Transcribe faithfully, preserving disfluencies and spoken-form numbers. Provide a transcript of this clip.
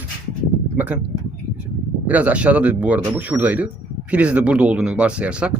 Bakın biraz aşağıdadır bu arada bu. Şuradaydı. Filizi de burada olduğunu varsayarsak.